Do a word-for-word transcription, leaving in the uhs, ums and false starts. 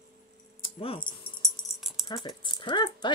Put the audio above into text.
Wow. Perfect. Perfect.